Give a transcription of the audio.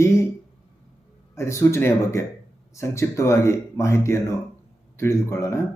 ಈ ಅಧಿಸೂಚನೆಯ ಬಗ್ಗೆ ಸಂಕ್ಷಿಪ್ತವಾಗಿ ಮಾಹಿತಿಯನ್ನು ತಿಳಿದುಕೊಳ್ಳೋಣ.